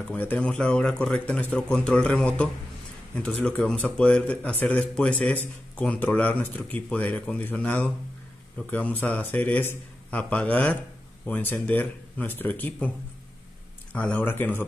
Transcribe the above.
Como ya tenemos la hora correcta en nuestro control remoto, entonces lo que vamos a poder hacer después es controlar nuestro equipo de aire acondicionado. Lo que vamos a hacer es apagar o encender nuestro equipo a la hora que nosotros.